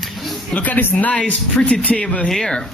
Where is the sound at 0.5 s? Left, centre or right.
Left.